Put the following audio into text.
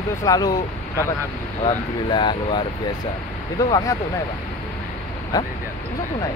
Itu selalu dapat. Alhamdulillah, luar biasa. Itu uangnya tunai, Pak? Hah? Masa tunai?